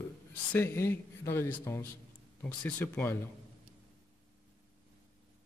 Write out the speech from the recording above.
C et la résistance. Donc c'est ce point-là.